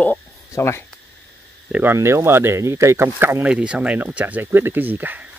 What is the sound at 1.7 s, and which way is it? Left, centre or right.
Speech, right.